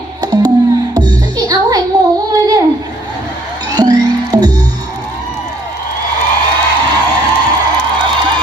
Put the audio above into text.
ฉันจะเอาให้งงเลยเด้